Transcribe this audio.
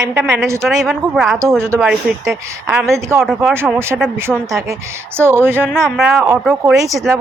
টাইমটা ম্যানেজ হতো না, ইভেন খুব রাতও হয়ে যেত বাড়ি ফিরতে। আর আমাদের দিকে অটো পাওয়ার সমস্যাটা ভীষণ থাকে। সো ওই জন্য আমরা অটো করেই চেতলা।